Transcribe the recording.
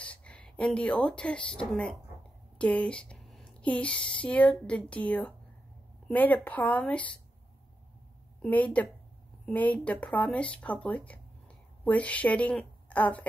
In the Old Testament days, he sealed the deal, made the promise public with shedding of